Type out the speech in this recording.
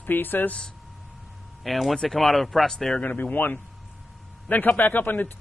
Pieces, and once they come out of the press, they are going to be one. Then cut back up into